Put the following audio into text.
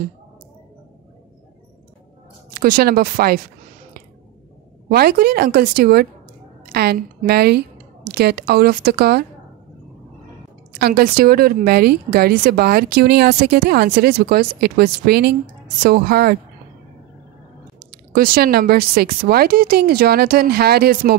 Question number 5. Why couldn't Uncle Stewart and Mary get out of the car? Uncle Stewart और Mary गाड़ी से बाहर क्यों नहीं आ सके थे? Answer is because it was raining so hard. Question number 6. Why do you think Jonathan had his